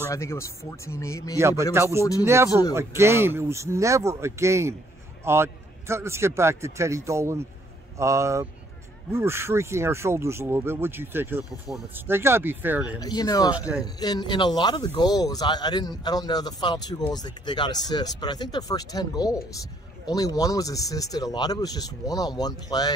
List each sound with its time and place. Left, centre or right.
0.1 s speech: centre
1.4 s speech: centre
13.0 s speech: centre